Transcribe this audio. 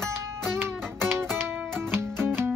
(no speech)